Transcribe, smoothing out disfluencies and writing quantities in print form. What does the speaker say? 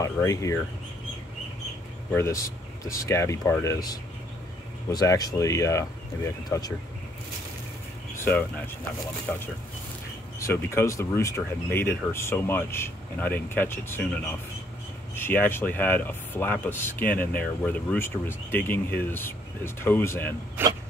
Right here, where the scabby part is, was actually, maybe I can touch her. So, no, she's not gonna let me touch her. So because the rooster had mated her so much and I didn't catch it soon enough, she actually had a flap of skin in there where the rooster was digging his toes in.